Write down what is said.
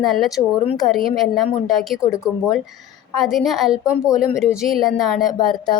നല്ല ചോറും കറിയും എല്ലാം ഉണ്ടാക്കി കൊടുക്കുമ്പോൾ അതിന് അല്പം പോലും രുചിയില്ലെന്നാണ് ഭർത്താവ്.